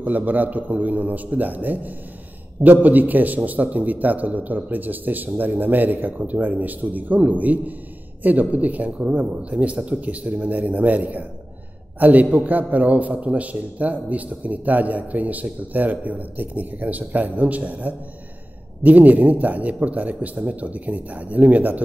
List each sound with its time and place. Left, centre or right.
0.0 s a man's voice: right